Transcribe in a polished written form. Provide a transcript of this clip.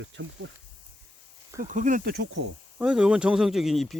전부 거기는 또 좋고. 그러니까 이건 정상적인 잎이.